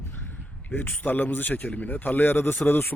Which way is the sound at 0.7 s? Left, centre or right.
Left.